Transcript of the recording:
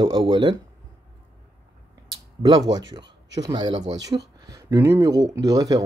اولا ب la voiture. شوف معايا la voiture، le numéro de référence.